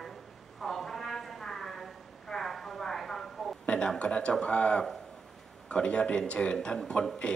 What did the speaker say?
ขอพระราชทานกราบถวายบังคม ในนามคณะเจ้าภาพ ขออนุญาตเรียนเชิญท่านพลเอก